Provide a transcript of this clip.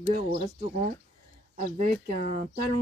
Au restaurant avec un talon.